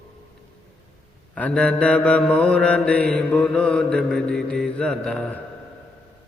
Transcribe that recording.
Atha sabbamahorattiṃ buddho tapati tejasā.